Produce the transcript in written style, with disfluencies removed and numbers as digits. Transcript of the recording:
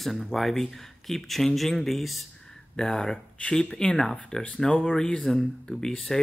Why we keep changing these. They are cheap enough. There's no reason to be saving.